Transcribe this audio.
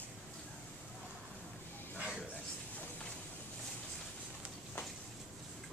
I'll do it next.